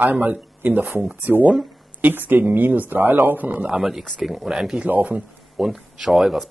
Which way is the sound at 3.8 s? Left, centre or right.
Centre.